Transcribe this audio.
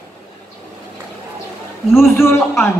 Nuzul An.